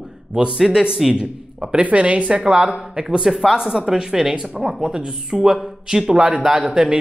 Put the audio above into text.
Você decide. A preferência, é claro, é que você faça essa transferência para uma conta de sua titularidade, até mesmo.